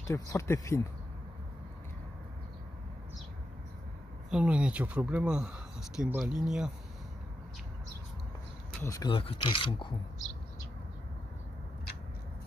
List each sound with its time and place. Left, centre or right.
0.1 s speech: centre
4.3 s speech: centre
8.8 s speech: centre